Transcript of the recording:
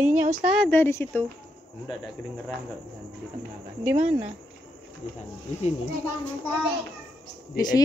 Bayinya ustazah di situ. Enggak ada kedengeran kalau di sana, di tengah kan. Di mana? Di sana. Di sini. Di sini.